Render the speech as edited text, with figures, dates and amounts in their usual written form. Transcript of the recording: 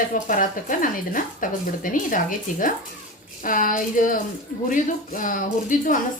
ಅಥವಾ ಪರಾತಕ್ಕೆ ನಾನು ಇದನ್ನು ತೆಗೆದು ಬಿಡ್ತೇನೆ. ಇದಾಗೈತಿ ಈಗ. ಇದು ಹುರಿದಿದ್ದು.